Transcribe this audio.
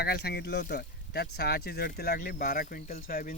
टाकायला सांगितलं होतं, त्यात 6ची झडती लागली, 12 क्विंटल सोयाबीन.